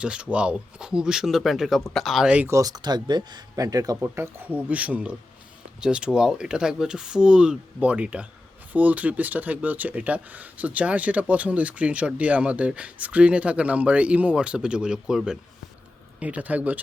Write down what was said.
Just wow, খুবই সুন্দর প্যান্টের কাপড়টা, 2.5 গজ থাকবে প্যান্টের কাপড়টা, খুবই সুন্দর, জাস্ট ওয়াও। এটা থাকবে হচ্ছে ফুল বডিটা, ফুল থ্রি পিসটা থাকবে হচ্ছে এটা। সো যার যেটা পছন্দ স্ক্রিনশট দিয়ে আমাদের স্ক্রিনে থাকা নাম্বারে ইমো হোয়াটসঅ্যাপে যোগাযোগ করবেন। এটা থাকবে হচ্ছে।